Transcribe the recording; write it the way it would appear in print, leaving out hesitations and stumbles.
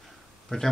Потому